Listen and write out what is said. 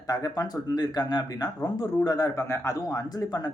தகப்பான்னு சொல்லிட்டு வந்து இருக்காங்க அப்படின்னா ரொம்ப ரூடா தான் இருப்பாங்க. அதுவும் அஞ்சலி பண்ண.